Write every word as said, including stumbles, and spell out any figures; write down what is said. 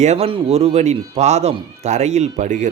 எவன் ஒருவனின் பாதம் தரையில் படுகிறதோ.